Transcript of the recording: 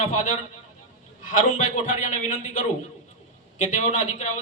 Father હારૂનભાઈ કોઠારિયાને વિનંતી કરું કે તેઓના દીકરા.